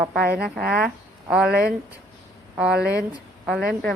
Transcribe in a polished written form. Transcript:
อไปนะคะ orange orange orange แปล